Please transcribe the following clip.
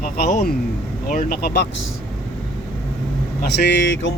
Nakakahon or nakabox. Kasi kung